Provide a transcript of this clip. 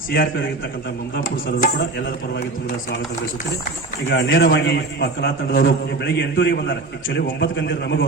CRP ಆಗಿರ್ತಕ್ಕಂಥ Mamadapur sir ಅವರು ಕೂಡ ಎಲ್ಲರ ಪರವಾಗಿ ತುಂಬ ಸ್ವಾಗತ ಬಯಸುತ್ತೇನೆ. ಈಗ ನೇರವಾಗಿ ಕಲಾ ತಂಡದವರು ಬೆಳಗ್ಗೆ 8:30ಗೆ ಬಂದಾರೆ. ಆಕ್ಚುಲಿ 9 ಕಂದಿರ ನಮಗೂ.